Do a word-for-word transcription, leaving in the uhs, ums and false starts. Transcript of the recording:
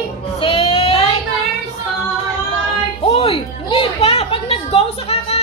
Timer start! Uy! Hindi pa! Pag nag-go sa kaka...